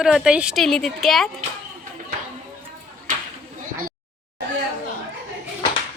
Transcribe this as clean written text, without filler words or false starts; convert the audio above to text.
होतं इष्टीली तितक्यात.